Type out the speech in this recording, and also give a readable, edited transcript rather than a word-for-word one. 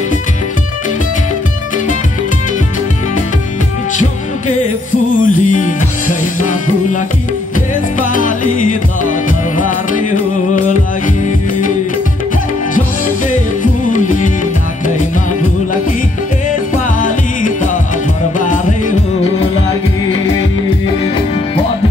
झुम्के fully नाकैमा भुलाकी यसपालि त घरबारै होला कि। झुम्के फुली नाकैमा भुलाकी यसपालि त घरबारै होला कि।